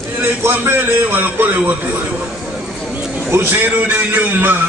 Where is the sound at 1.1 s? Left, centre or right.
Right.